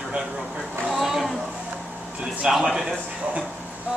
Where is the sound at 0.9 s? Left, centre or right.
Centre.